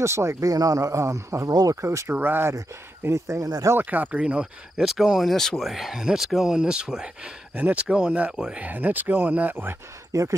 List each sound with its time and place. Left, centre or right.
0.0 s speech: right
0.5 s speech: right
1.5 s speech: right
1.8 s speech: right
3.1 s speech: right
3.7 s speech: right
4.2 s speech: centre
7.5 s speech: right
10.1 s speech: right